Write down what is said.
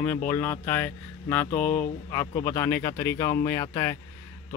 हमें बोलना आता है, ना तो आपको बताने का तरीका हमें आता है। तो।